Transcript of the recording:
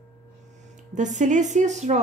The siliceous